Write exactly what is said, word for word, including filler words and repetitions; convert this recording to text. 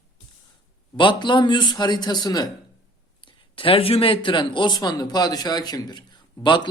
Batlamyus haritasını tercüme ettiren Osmanlı padişahı kimdir?